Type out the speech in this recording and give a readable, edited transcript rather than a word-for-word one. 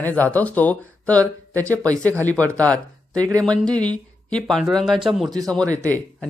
जात असतो तर त्याचे पैसे खाली पडतात. तर इकडे मंजिरी ही पांडुरंगाच्या मूर्तीसमोर येते आणि.